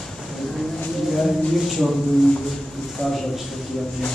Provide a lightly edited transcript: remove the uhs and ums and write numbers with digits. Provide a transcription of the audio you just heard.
Ja nie chciałbym wytwarzać takiej atmosfery.